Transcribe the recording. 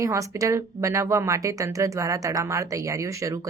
Hospital બનાવવા માટે તંત્ર દ્વારા તડામાર તૈયારીઓ શરૂ.